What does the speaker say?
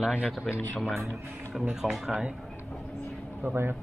ร้านก็จะเป็นประมาณนี้ครับก็มีของขาย ทั่วไปครับ